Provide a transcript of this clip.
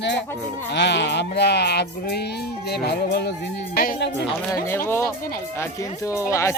হ্যাঁ, আমরা আগ্রহী যে ভালো ভালো জিনিস আমরা নেব, কিন্তু।